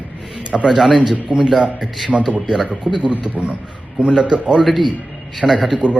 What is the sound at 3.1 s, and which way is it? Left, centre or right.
Speech, right.